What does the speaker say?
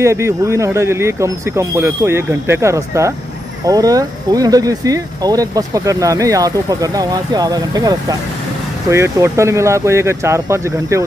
अभी हूविन हडगली कम से कम बोले तो 1 घंटे का रास्ता, और हूविन हडगली से और एक बस पकड़ना हमें या ऑटो पकड़ना, वहाँ से आधा घंटे का रास्ता। तो ये टोटल मिला को एक 4-5 घंटे।